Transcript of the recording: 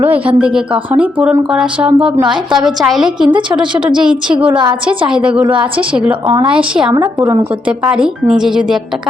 এখান থেকে কখনোই পূরণ করা সম্ভব নয়। তবে চাইলে কিন্তু ছোট ছোট যে ইচ্ছেগুলো আছে, চাহিদাগুলো আছে, সেগুলো অনায়াসে আমরা পূরণ করতে পারি নিজে যদি একটা।